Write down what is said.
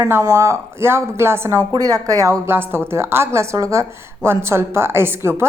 ನಾವು ಯಾವ್ದು ಗ್ಲಾಸ್ ನಾವು ಕುಡಿಲಾಕ ಯಾವ ಗ್ಲಾಸ್ ತೊಗೋತೀವಿ, ಆ ಗ್ಲಾಸ್ ಒಳಗೆ ಒಂದು ಸ್ವಲ್ಪ ಐಸ್ ಕ್ಯೂಬ್.